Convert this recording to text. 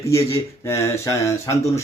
পিএজে Shantanu.